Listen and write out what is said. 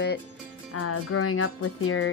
Growing up with your